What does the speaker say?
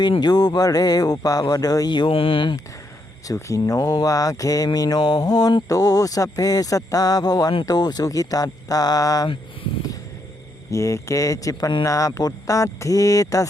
viññū pare upavadeyyuṃ. Sukhino vā khemino hontu, sabbe sattā bhavantu sukhitattā. Ye keci pāṇabhūtatthi,